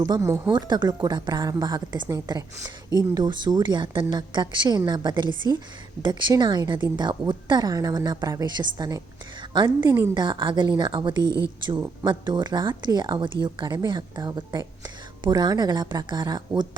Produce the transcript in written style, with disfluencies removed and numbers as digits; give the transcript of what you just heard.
ಶುಭ ಮುಹೂರ್ತಗಳು ಕೂಡ ಪ್ರಾರಂಭ ಆಗುತ್ತೆ ಸ್ನೇಹಿತರೆ. ಇಂದು ಸೂರ್ಯ ತನ್ನ ಕಕ್ಷೆಯನ್ನು ಬದಲಿಸಿ ದಕ್ಷಿಣಾಯಣದಿಂದ ಉತ್ತರಾಯಣವನ್ನು ಪ್ರವೇಶಿಸ್ತಾನೆ. ಅಂದಿನಿಂದ ಹಗಲಿನ ಅವಧಿ ಹೆಚ್ಚು ಮತ್ತು ರಾತ್ರಿಯ ಅವಧಿಯು ಕಡಿಮೆ ಆಗ್ತಾ ಹೋಗುತ್ತೆ. ಪುರಾಣಗಳ ಪ್ರಕಾರ.